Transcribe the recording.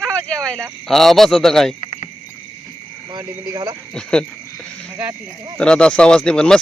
जेवायला. हा, बस आता काय. मांडी बिंडी घाला. तर आता सवासनी पण मस्त.